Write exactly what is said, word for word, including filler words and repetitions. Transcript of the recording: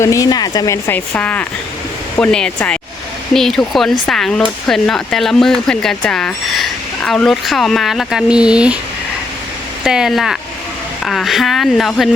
ตัวนี้น่าจะแม่นไฟฟ้า บ่แน่ใจ นี่ทุกคนสร้างรถเพิ่นเนาะแต่ละมือเพิ่นก็จะ เอารถเข้ามาแล้วก็มี แต่ละ อ่าห้านเนาะเพิ่น